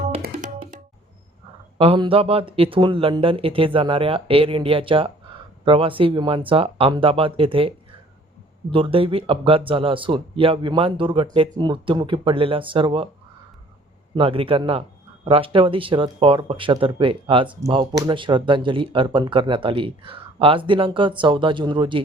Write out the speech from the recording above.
अहमदाबाद येथून लंडन येथे जाणाऱ्या एअर इंडियाच्या प्रवासी विमानाचा अहमदाबाद येथे दुर्दैवी अपघात झाला असून या विमान दुर्घटनेत मृत्युमुखी पडलेल्या सर्व नागरिकांना राष्ट्रवादी शरद पवार पक्षातर्फे आज भावपूर्ण श्रद्धांजली अर्पण करण्यात आली. आज दिनांक 14 जून रोजी.